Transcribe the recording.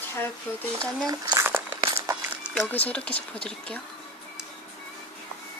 잘 보여드리자면 여기서 이렇게 해서 보여드릴게요.